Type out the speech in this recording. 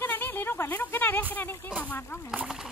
Cái này đi, lấy rong quả, lấy rong cái này đi, cái này đi, cái mà rong này.